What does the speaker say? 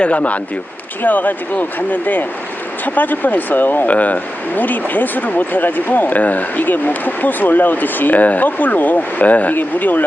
가면 안 돼요. 비가 와가지고 갔는데 차 빠질 뻔했어요. 예. 물이 배수를 못 해가지고 예. 이게 뭐 폭포수 올라오듯이 예. 거꾸로 예. 이게 물이 올라.